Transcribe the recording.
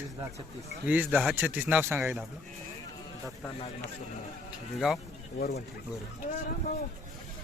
20 10 36. 20 10 36. नाव सांगा एकदा आपलं. दत्ता नागनाथ सुरनर. ठीक आहे, गाव? वरवंटी. बरोबर.